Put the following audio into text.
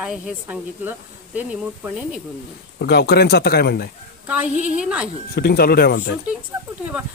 काय हे सांगितलं, ते निमूटपणे निघून गेले. गावकऱ्यांचं आता काय म्हणणं आहे? काहीही नाही. शूटिंग चालू ठेवा म्हणताय. शूटिंग चालू ठेवा.